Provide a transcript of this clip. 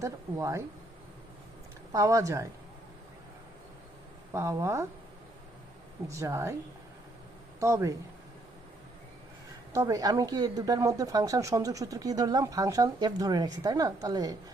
Y পাওয়া যায়, তবে আমি কি এই দুটার মধ্যে ফাংশন সংযোগ সূত্র কি ধরলাম? ফাংশন এফ ধরে রাখছি, তাই না? তাহলে।